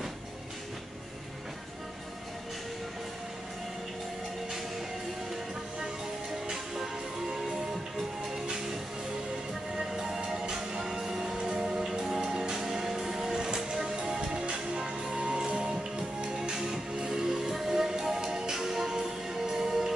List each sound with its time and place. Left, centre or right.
6.5 s music: centre
9.8 s music: right
14.4 s music: right
16.3 s music: centre